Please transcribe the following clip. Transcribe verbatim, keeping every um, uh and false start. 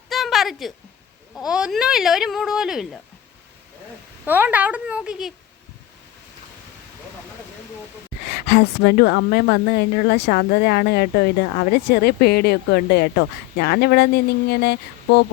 മൊത്തം പറിച്ച് ഒന്നുമില്ല, ഒരു മൂട് പോലും ഇല്ല. അതുകൊണ്ട് അവിടെ നിന്ന് നോക്കിക്കേ. ഹസ്ബൻഡും അമ്മയും വന്നു കഴിഞ്ഞിട്ടുള്ള ശാന്തതയാണ് കേട്ടോ ഇത്. അവരെ ചെറിയ പേടിയൊക്കെ ഉണ്ട് കേട്ടോ. ഞാനിവിടെ നിന്നിങ്ങനെ പോ.